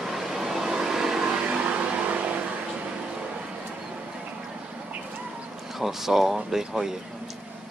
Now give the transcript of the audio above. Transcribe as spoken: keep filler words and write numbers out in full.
ខសដីហុយ។